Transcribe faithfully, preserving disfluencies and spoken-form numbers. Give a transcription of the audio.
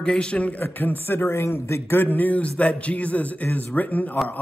Congregation, considering the good news that Jesus is written, our